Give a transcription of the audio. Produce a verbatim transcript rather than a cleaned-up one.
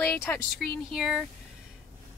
Touchscreen here.